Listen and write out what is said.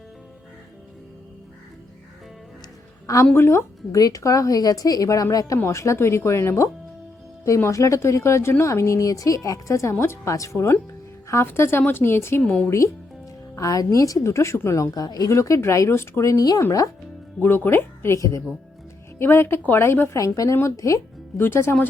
আমগুলো গ্রেট করা হয়ে গেছে। এবার আমরা একটা মশলা তৈরি করে নেব। তো এই মশলাটা তৈরি করার জন্য আমি নিয়ে নিয়েছি 1 চা চামচ পাঁচফোড়ন, হাফ চা চামচ নিয়েছি মৌরি, আর নিয়েছি দুটো শুকনো লঙ্কা। এগুলোকে ড্রাই রোস্ট করে নিয়ে আমরা গুঁড়ো করে রেখে দেব। এবার একটা কড়াই বা ফ্রাইং প্যানের মধ্যে 2 চা চামচ।